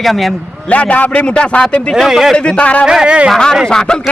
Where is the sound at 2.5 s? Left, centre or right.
Left.